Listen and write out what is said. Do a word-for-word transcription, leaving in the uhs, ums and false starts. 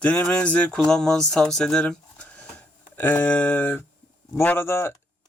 Denemenizi, kullanmanızı tavsiye ederim. Ee, bu arada.